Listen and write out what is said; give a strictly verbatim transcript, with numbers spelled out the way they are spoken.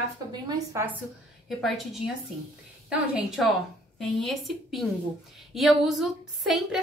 Fica bem mais fácil repartidinho assim. Então, gente, ó, tem esse pingo. E eu uso sempre.